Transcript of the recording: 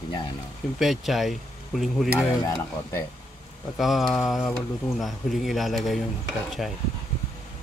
Niya, ano? Yung pechay, huling-huli na yun. Mamaya ng konti. Pagka luto na, huling ilalagay yung pechay.